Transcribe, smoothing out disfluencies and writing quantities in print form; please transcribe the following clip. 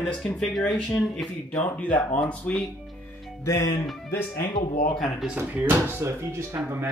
In this configuration, if you don't do that ensuite, then this angled wall kind of disappears. So if you just kind of imagine